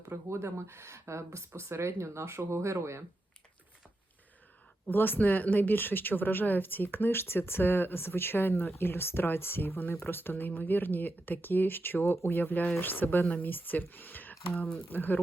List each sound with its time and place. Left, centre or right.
0.0 s speech: right
4.9 s speech: left